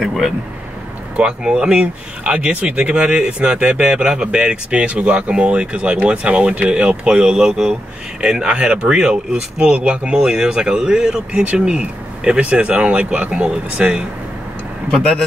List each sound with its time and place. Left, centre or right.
0.0 s speech: centre
1.1 s speech: centre